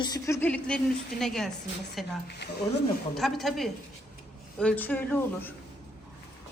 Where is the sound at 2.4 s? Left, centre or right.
Left.